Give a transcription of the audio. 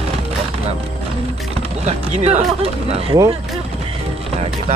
Pos 6. Bukan gini lah, pos 6. Oh. Nah, kita